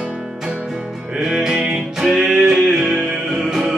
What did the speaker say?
Angel.